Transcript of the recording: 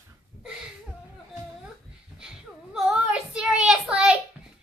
More seriously.